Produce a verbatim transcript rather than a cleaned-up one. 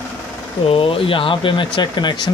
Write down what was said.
तो यहाँ पे मैं चेक कनेक्शन।